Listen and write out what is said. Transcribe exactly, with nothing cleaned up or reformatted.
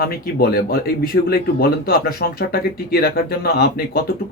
স্বামী কি বলে? বল- এই বিষয়গুলো একটু বলেন তো, আপনার সংসারটাকে টিকিয়ে রাখার জন্য আপনি কতটুকু।